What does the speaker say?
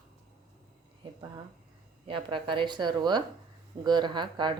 हे पहा, या प्रकारे सर्व गर हा काढून.